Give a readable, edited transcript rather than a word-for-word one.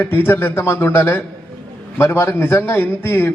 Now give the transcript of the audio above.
టీచర్లు ఎంతమంది ఉండాలి, మరి వారికి నిజంగా ఇంత.